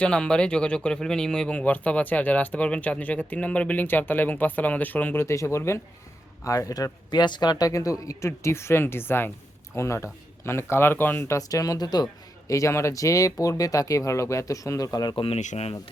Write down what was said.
নাম্বারে যোগাযোগ করে ফেলবেন, ইমো এবং হোয়াটসঅ্যাপ আছে। আর যারা আসতে পারবেন, চাঁদনি চকের 3 নম্বর বিল্ডিং, চারতলা এবং পাঁচতলা আমাদের শোরুমগুলোতে এসে পড়বেন। আর এটার পেঁয়াজ কালারটা কিন্তু একটু ডিফারেন্ট ডিজাইন, ওড়নাটা মানে কালার কন্ট্রাস্টের মধ্যে। তো এই জামাটা যে পরবে তাকেই ভালো লাগবে, এত সুন্দর কালার কম্বিনেশনের মধ্যে।